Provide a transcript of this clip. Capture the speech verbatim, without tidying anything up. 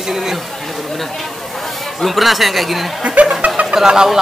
Sini nih. Ini benar-benar belum pernah saya yang kayak gini nih. Setelah lau.